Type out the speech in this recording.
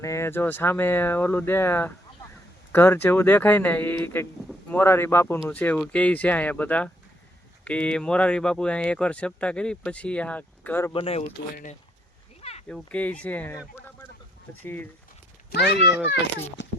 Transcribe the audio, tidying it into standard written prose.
ને જો સામે ઓલું ઘર જેવું દેખાય ને, એ કંઈક મોરારી બાપુનું છે એવું કહે છે અહીંયા બધા, કે મોરારી બાપુ અહીંયા એકવાર સપ્તાહ કરી પછી આ ઘર બનાવ્યું હતું એણે, એવું કહે છે. પછી મળીએ હવે પછી.